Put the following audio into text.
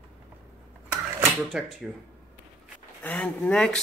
to protect you. And next